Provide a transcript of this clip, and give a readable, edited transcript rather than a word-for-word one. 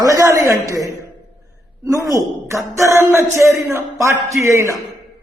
కలగాలి అంటే నువ్వు గద్దరన్న చేరిన పార్టీ అయిన